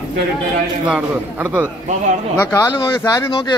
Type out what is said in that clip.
അടുത്തത്. എന്നാ കാല് നോക്കി, സാരി നോക്കി.